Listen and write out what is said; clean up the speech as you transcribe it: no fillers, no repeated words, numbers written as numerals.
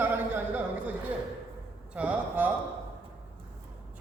나가는 게 아니라 여기서 이게, 자, 봐.